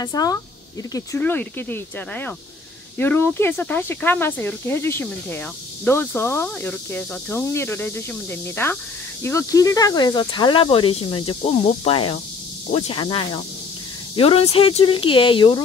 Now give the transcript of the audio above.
그래서 이렇게 줄로 이렇게 되어 있잖아요. 요렇게 해서 다시 감아서 이렇게 해주시면 돼요. 넣어서 이렇게 해서 정리를 해주시면 됩니다. 이거 길다고 해서 잘라버리시면 이제 꽃 못 봐요. 꽃이 안 와요. 요런 세 줄기에 요런.